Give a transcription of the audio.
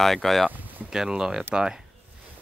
Aika ja kello on jotain.